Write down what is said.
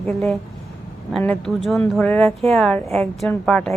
গেলে মানে দুজন ধরে রাখে আর একজন পাটা।